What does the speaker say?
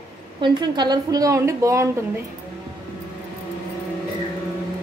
కొంచెం కలర్ఫుల్గా ఉండి బాగుంటుంది.